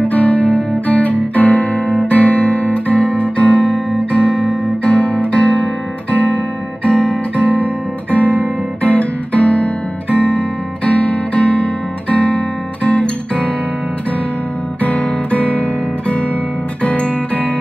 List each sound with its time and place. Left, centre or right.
0.0 s music: left
4.1 s guitar: left
10.1 s music: left
14.8 s guitar: left
16.8 s music: left